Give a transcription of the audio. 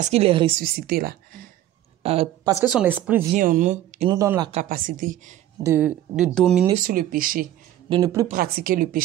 Parce qu'il est ressuscité là. Parce que son esprit vit en nous, il nous donne la capacité de dominer sur le péché, de ne plus pratiquer le péché.